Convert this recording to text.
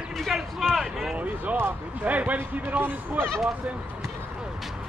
You gotta slide, man. Oh, he's off. Hey, way to keep it on his foot, Boston.